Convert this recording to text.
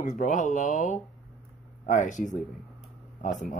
Bro. Hello? Alright, she's leaving. Awesome.